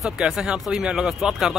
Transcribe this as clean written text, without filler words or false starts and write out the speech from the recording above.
सब कैसे हैं आप सभी, मैं लोग स्वागत करता।